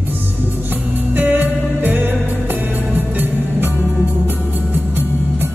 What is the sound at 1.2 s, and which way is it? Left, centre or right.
Music, right.